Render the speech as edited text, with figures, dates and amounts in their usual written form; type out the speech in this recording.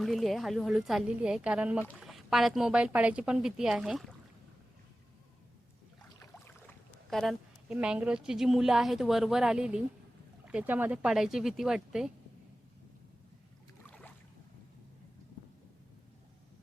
आहे, हळूहळू चाललेली आहे, कारण मग पाण्यात मोबाईल पडायची पण भीती आहे. कारण ही मँग्रोव्हची जी मुलं आहेत वरवर आलेली, त्याच्यामध्ये पडायची भीती वाटते.